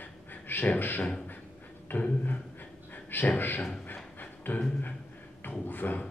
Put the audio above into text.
Cherche, te, cherche, te, trouve.